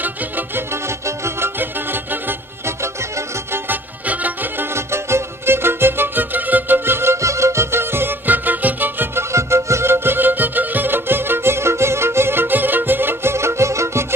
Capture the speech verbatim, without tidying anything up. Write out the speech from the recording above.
(no speech)